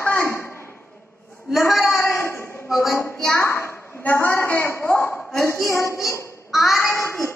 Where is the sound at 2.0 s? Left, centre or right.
Left.